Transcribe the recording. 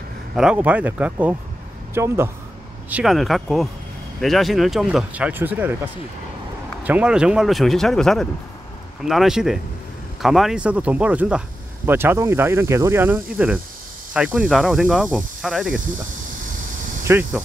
라고 봐야 될 것 같고, 좀 더 시간을 갖고 내 자신을 좀 더 잘 추스려야 될 것 같습니다. 정말로 정말로 정신 차리고 살아야 됩니다. 험난한 시대에 가만히 있어도 돈 벌어준다, 뭐 자동이다, 이런 개소리 하는 이들은 사기꾼이다 라고 생각하고 살아야 되겠습니다. 주식도.